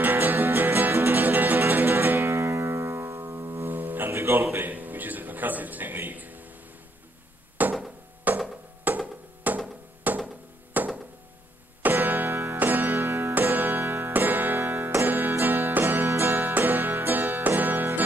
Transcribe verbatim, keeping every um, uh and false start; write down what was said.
And the golpe, which is a percussive technique.